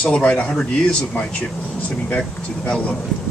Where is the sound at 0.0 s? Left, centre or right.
Left.